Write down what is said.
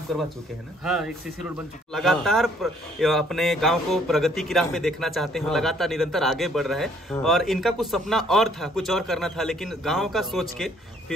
करवा चुके हैं ना? हाँ, एक सीसी रोड बन चुकी। लगातार अपने गांव को प्रगति की राह पे देखना चाहते हैं, लगातार निरंतर आगे बढ़ रहे हैं। और इनका कुछ सपना और था, कुछ और करना था, लेकिन गांव का सोच के फिर।